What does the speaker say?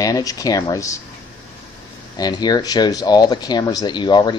Manage Cameras, and here it shows all the cameras that you already